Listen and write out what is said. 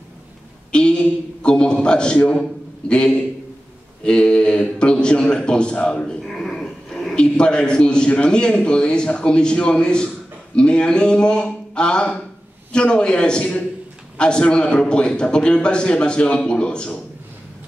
Y como espacio de producción responsable. Y para el funcionamiento de esas comisiones me animo a, yo no voy a decir hacer una propuesta, porque me parece demasiado ampuloso.